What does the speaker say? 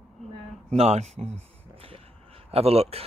No. No. Have a look.